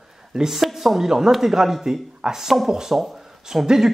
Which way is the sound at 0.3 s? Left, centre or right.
Centre.